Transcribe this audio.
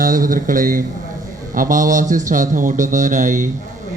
പിതൃക്കളെയും അമാവാസി ശ്രാദ്ധമൂട്ടുന്നതിനായി.